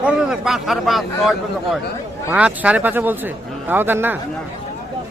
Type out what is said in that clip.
5, 5.5, 6 পর্যন্ত কয়। 5, 5.5 বলছে, তাও দেন না।